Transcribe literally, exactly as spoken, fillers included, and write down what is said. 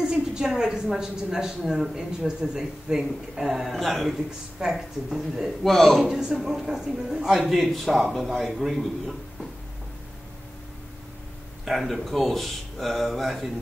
Seem to generate as much international interest as I think uh, No. we'd expected, didn't it? Well, Did you do some broadcasting with this? I did some, and I agree with you. And of course, uh, that in.